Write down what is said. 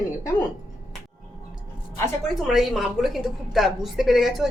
নিও, কেমন? আশা করি তোমরা এই মাপগুলো কিন্তু খুব বুঝতে পেরে গেছো।